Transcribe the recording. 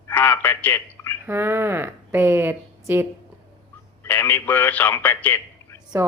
587 587 แถมอีกเบอร์ 287